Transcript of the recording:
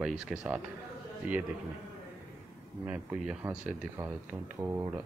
भाई इसके साथ। ये देख लें, मैं आपको यहाँ से दिखा देता हूँ थोड़ा।